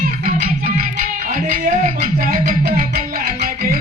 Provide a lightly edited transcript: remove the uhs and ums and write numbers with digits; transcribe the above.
மச்சானே. அடியே மச்சா கட்ட பல்ல அழகே.